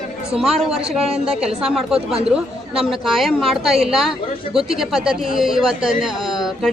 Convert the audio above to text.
ಸುಮಾರು ವರ್ಷಗಳಿಂದ ಕೆಲಸ ಮಾಡ್ಕೋತ ಬಂದರು, ನಮ್ಮನ್ನ ಕಾಯಂ ಮಾಡ್ತಾ ಇಲ್ಲ. ಗುತ್ತಿಗೆ ಪದ್ಧತಿ ಇವತ್ತು.